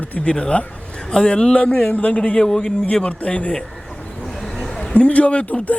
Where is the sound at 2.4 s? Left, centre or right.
Centre.